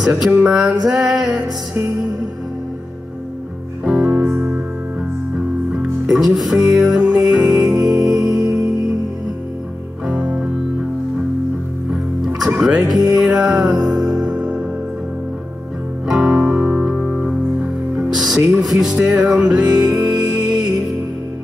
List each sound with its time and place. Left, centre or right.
0.5 s music: centre
3.8 s music: centre
4.2 s music: right
5.7 s music: centre
10.0 s music: centre
11.9 s music: centre
14.2 s music: centre
16.1 s music: centre